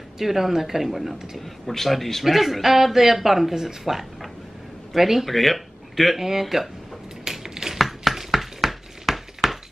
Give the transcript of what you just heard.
Do it on the cutting board, not the table. Which side do you smash with? The bottom, because it's flat. Ready? Okay, yep. Do it. And go.